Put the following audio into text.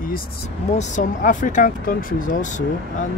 East, most some African countries also, and